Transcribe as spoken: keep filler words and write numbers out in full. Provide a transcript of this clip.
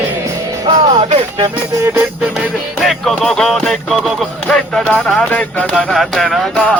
Ah, dette mede, dette mede, dekko gogo, dekko gogo, detta dana, detta dana, dana da.